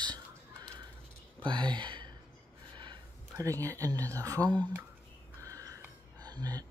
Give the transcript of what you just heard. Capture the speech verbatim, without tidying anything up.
By putting it into the phone, and it